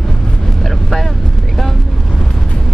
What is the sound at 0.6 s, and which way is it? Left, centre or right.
Vehicle, centre.